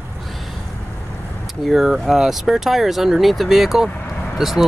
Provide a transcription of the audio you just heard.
Your spare tire is underneath the vehicle. This little